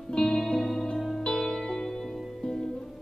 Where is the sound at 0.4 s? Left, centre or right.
Centre.